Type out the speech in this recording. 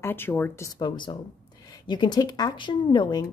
at your disposal. You can take action knowing